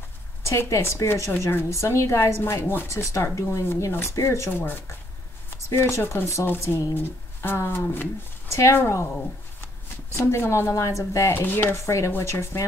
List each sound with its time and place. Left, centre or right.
0.5 s speech: left
1.4 s speech: left
1.7 s speech: left
2.9 s speech: left
7.0 s speech: left
10.1 s speech: left